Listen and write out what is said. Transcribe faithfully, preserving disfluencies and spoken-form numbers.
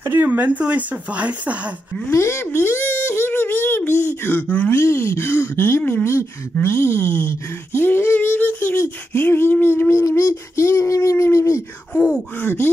How do you mentally survive that? Me, me, me, me, me, me, me, me, me, me, me, me, me, me, me, me, me, me,